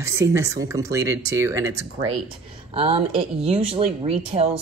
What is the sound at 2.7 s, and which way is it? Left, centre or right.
Speech, right.